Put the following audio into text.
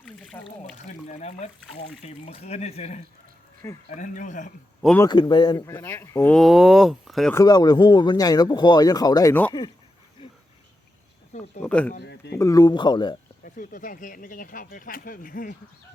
ขึ้นนะ เมื่อของเต็มเมื่อคืนนี่เฉย อันนั้นอยู่ครับ โอ้ มันขึ้นไปอัน พญานาค โอ้ เขาคือว่าเลยฮูมันใหญ่เนาะ ปลาค่อยังเข้าได้เนาะ มันก็ลูมเข้าแหละ แต่สู้ตัวสองเขตนี่ก็ยังเข้าไปคาดเพิ่ง